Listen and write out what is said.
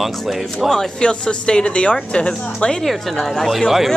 Enclave. Well, I feel so state of the art to have played here tonight. I feel